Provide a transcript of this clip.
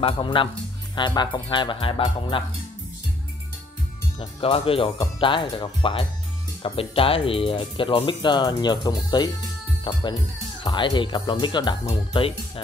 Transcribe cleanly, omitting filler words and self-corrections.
305, 2302 và 2305. Các bác cứ chọn cặp trái hay là cặp phải. Cặp bên trái thì cái loa mic nó nhợt hơn một tí, cặp bên phải thì cặp loa mic nó đậm hơn một tí.